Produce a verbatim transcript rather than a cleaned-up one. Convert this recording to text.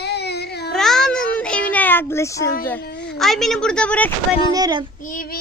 Rana'nın evine yaklaşıldı. Ay, beni burada bırak, ben inerim. Gibi.